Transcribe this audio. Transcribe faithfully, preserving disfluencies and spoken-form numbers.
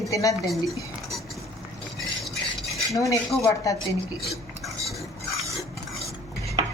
తినద్దండి, నూనె ఎక్కువ పడుతుంది దీనికి.